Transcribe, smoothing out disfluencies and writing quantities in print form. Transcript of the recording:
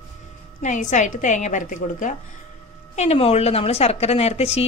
നൈസായിട്ട് തേങ്ങ പരത്തി കൊടുക്കുക. അതിന്റെ മുകളിൽ നമ്മൾ ശർക്കര നേരത്തെ.